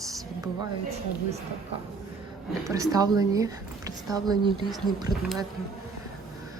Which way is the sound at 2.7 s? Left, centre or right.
Centre.